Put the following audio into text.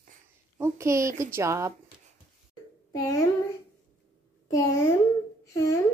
Okay, good job. Bam, dem, hem.